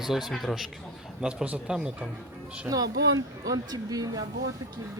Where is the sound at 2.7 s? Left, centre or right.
Right.